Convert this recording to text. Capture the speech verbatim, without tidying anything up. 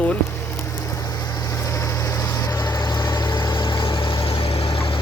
ศูนย์